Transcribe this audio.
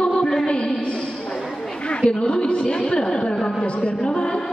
Complements que no duim sempre, però com que és carnaval.